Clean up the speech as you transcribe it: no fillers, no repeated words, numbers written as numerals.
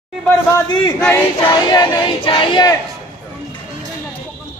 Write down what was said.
बर्बादी नहीं चाहिए, नहीं चाहिए।